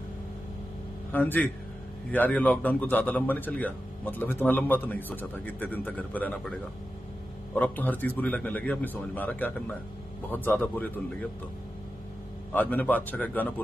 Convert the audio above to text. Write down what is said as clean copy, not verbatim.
हाँ जी यार, ये लॉकडाउन को ज्यादा लंबा नहीं चल गया? मतलब इतना लंबा तो नहीं सोचा था कि इतने दिन तक घर पे रहना पड़ेगा। और अब तो हर चीज बुरी लगने लगी, अब नहीं समझ में आ रहा क्या करना है। बहुत ज्यादा बोरियत होने लगी अब तो। आज मैंने बादशाह का एक गाना पूरा।